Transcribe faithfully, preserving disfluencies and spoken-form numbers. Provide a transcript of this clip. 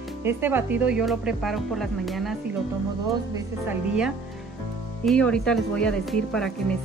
Este batido yo lo preparo por las mañanas y lo tomo dos veces al día. Y ahorita les voy a decir para qué me